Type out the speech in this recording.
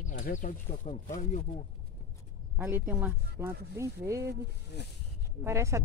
A gente tá destocando pá e eu vou. Ali tem umas plantas bem verdes. É. Parece.